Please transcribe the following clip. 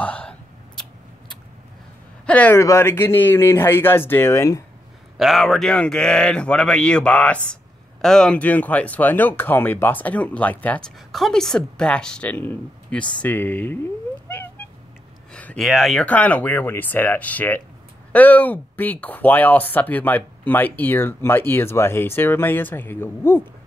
Hello, everybody. Good evening. How you guys doing? Oh, we're doing good. What about you, boss? Oh, I'm doing quite swell. Don't call me boss. I don't like that. Call me Sebastian, you see? Yeah, you're kind of weird when you say that shit. Oh, be quiet. I'll slap you with my ears right here. See where my ears right here? You go, woo.